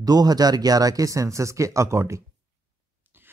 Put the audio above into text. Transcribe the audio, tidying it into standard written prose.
2011 के सेंसस के अकॉर्डिंग।